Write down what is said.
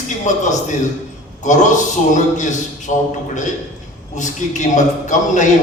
किंमत असते. करो सोने के 100 टुकड़े, उसकी कीमत कम नहीं.